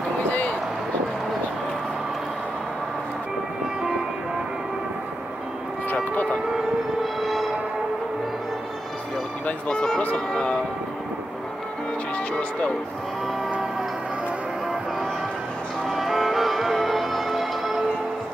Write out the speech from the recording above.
Музей. Слушай, а кто там? Я вот никогда не задался вопросом, а в честь чего стелу.